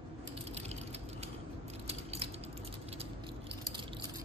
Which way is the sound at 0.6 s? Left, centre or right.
Centre.